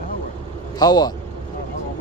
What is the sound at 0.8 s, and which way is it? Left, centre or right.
Speech, centre.